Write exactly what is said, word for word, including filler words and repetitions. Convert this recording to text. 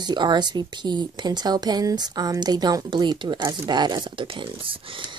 The R S V P Pentel pens, um, they don't bleed through as bad as other pens.